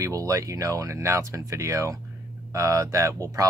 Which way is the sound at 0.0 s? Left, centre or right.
Right.